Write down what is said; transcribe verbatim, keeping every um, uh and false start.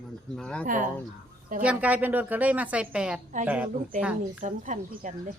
นะ ค่ะ กอง แต่ว่า เกวียนกลายเป็นรถก็เลยมาใส่แปด อายุลุงแตงนี่สำคัญที่กันเด้